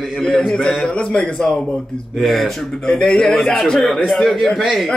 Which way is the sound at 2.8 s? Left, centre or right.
Centre.